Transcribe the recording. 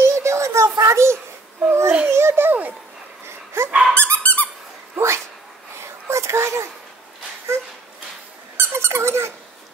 Are you doing, little froggy? What are you doing? Huh? What? What's going on? Huh? What's going on?